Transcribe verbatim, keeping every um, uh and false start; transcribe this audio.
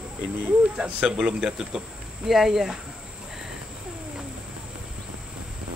Ini Uh, cantik. Sebelum dia tutup. Iya, iya.